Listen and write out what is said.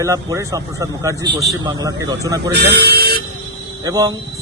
লাভ করে শ্যামাপ্রসাদ মুখার্জি পশ্চিমবাংলাকে রচনা করেছেন এবং।